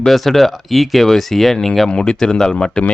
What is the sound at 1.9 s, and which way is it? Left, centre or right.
Speech, left.